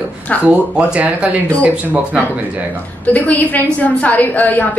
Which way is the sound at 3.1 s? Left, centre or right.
Left.